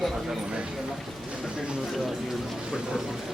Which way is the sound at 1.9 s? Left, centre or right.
Centre.